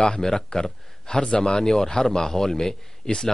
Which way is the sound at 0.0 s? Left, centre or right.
Centre.